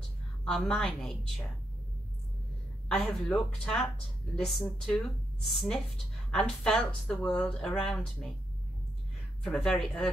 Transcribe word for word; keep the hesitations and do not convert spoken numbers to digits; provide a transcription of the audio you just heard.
Are my nature. I have looked at, listened to, sniffed and felt the world around me. From a very early